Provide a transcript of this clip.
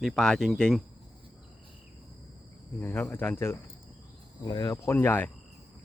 นี่ปลาจริงๆนี่ไงครับ อาจารย์เจอ อะไรแล้วพ่นใหญ่